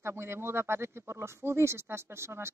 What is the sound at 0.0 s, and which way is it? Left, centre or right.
Speech, right.